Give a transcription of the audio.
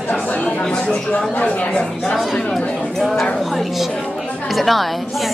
Holy shit. Is it nice?